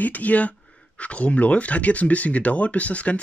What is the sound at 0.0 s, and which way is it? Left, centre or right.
Speech, left.